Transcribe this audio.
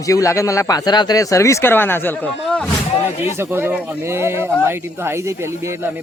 એવું લાગે મને પાછળ આવતા સર્વિસ કરવાના છે હલકો. તમે જોઈ શકો છો, અમે અમારી ટીમ તો હારી જઈ પહેલી બે, એટલે અમે.